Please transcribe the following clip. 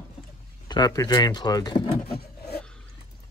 Drop your drain plug.